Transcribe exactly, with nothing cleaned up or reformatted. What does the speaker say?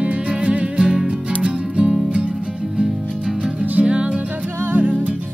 Кричала Гагара.